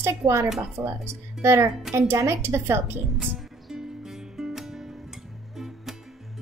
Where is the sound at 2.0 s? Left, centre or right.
Right.